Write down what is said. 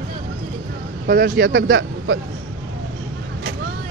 Подожди, а тогда...